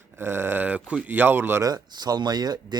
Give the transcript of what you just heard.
Yavruları salmayı.